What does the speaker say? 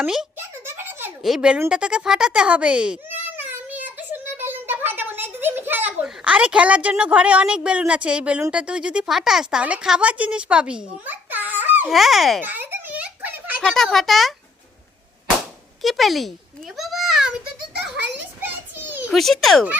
আমি কেন দেবে না কেন? এই বেলুনটা তোকে ফাটাতে হবে। না না, আমি এত সুন্দর বেলুনটা ফাটাবো না, এটা দিয়ে আমি খেলা করব। আরে খেলার জন্য ঘরে অনেক বেলুন আছে, এই বেলুনটা তুই যদি ফাটাস তাহলে খাবার জিনিস পাবি। ওমা তাই? হ্যাঁ। তাহলে তুমি এক্ষুনি ফাটাবো। ফাটা ফাটা। কি পেলি? এ বাবা, আমি তো হরলিক্স পেয়েছি। খুশি তো?